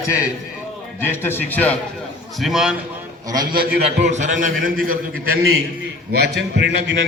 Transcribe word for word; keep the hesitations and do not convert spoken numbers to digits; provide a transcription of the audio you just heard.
चे ज्येष्ठ शिक्षक श्रीमान राजूदाजी राठोड सरांना विनंती करतो की त्यांनी वाचन प्रेरणा दिना.